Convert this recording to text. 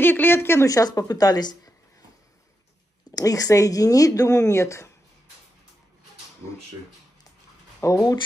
Клетки, но сейчас попытались их соединить. Думаю, нет. Лучше.